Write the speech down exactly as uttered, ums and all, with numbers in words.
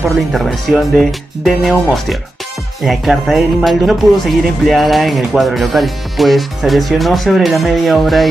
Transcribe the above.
Por la intervención de Deneumostier. La carta de Grimaldo no pudo seguir empleada en el cuadro local, pues se lesionó sobre la media hora.